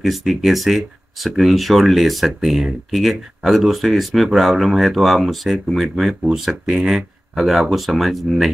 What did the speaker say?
किस तरीके से स्क्रीनशॉट ले सकते हैं। ठीक है, अगर दोस्तों इसमें प्रॉब्लम है तो आप मुझसे कमेंट में पूछ सकते हैं अगर आपको समझ नहीं।